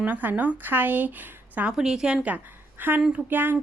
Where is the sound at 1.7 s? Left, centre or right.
Centre.